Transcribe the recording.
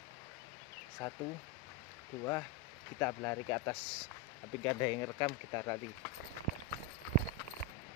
Satu, dua, kita berlari ke atas. Tapi gak ada yang rekam, kita lari.